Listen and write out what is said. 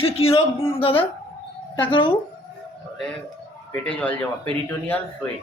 কি রোগ দাদা ডাক্তারবাবু? তাহলে পেটে জল জমা, পেরিটোনিয়াল ফ্লুইড।